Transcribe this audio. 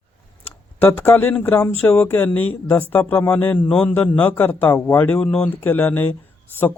तत्कालीन ग्रामसेवक यांनी दस्ताप्रमाणे नोंद न करता वाढीव नोंद केल्याने.